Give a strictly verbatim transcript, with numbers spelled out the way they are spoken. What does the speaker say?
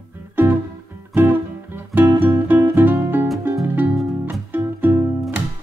(no speech)